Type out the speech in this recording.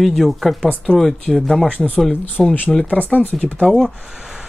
Видео, как построить домашнюю солнечную электростанцию, типа того.